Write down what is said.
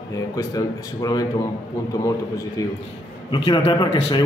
Questo è sicuramente un punto molto positivo. Lo chiedo a te perché sei